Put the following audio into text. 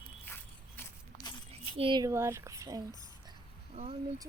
ఈడు వరకు ఫ్రెండ్స్. నుంచి.